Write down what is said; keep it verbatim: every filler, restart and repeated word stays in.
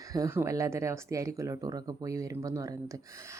വല്ലാത്തൊരവസ്ഥയായിരിക്കുമല്ലോ ടൂറൊക്കെ പോയി വരുമ്പോൾ എന്ന് പറയുന്നത്.